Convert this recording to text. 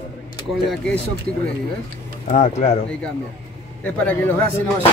Con la que es Optic Ready, ¿ves? Ah, claro. Ahí cambia. Es para que los gases no vayan.